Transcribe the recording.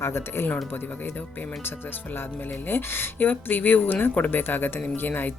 ಆಗುತ್ತೆ. ಇಲ್ಲಿ ನೋಡ್ಬೋದು, ಇವಾಗ ಇದು ಪೇಮೆಂಟ್ ಸಕ್ಸಸ್ಫುಲ್ ಆದಮೇಲೆ ಇಲ್ಲಿ ಇವಾಗ ಪ್ರಿವ್ಯೂನ ಕೊಡಬೇಕಾಗತ್ತೆ ನಿಮ್ಗೆ ಏನಾಯಿತು.